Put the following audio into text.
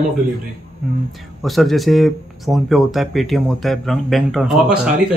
Of delivery. और sir जैसे phone पे होता है, पेटीएम होता है, बैंक ट्रांसफर होता है। हमारे पास सारी।